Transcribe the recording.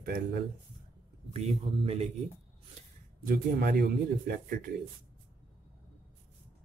Parallel beam हमें मिलेगी जो कि हमारी होंगी रिफ्लेक्टेड रेज।